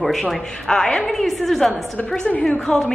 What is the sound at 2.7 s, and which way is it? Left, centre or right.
Speech, left.